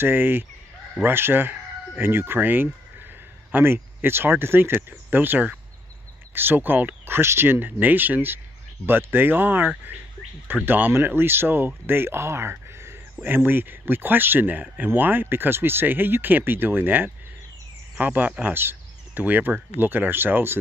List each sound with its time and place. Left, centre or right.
0.0 s speech: right
13.2 s speech: right